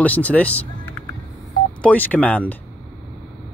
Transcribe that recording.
Listen to this. Voice command.